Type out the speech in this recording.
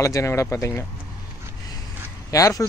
ஹாலஜனை விட பார்த்தீங்கன்னா. ஏர்.